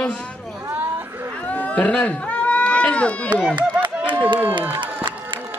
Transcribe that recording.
Carnal, es de orgullo, es de huevos.